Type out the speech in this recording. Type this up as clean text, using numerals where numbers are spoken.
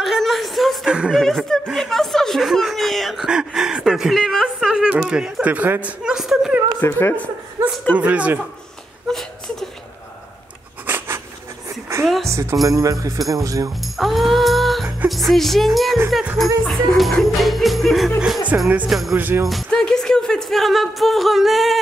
Arrête Vincent, s'il te plaît, Vincent, je vais vomir. S'il te plaît, Vincent, je vais vomir. T'es prête? Non, s'il te plaît, Vincent. T'es prête? Non, s'il te plaît. Ouvre les yeux. Non, s'il te plaît. C'est quoi? C'est ton animal préféré en géant. Oh, c'est génial où t'as trouvé ça. C'est un escargot géant. Putain, qu'est-ce que vous faites faire à ma pauvre mère?